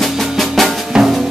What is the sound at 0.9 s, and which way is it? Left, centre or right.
Drum, centre.